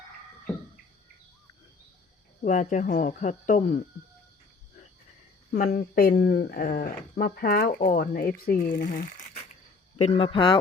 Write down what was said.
ว่าจะห่อข้าวต้ม มันเป็น มะพร้าวอ่อนนะ FC นะคะ เป็นมะพร้าว